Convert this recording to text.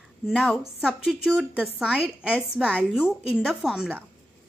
Now substitute the side S value in the formula.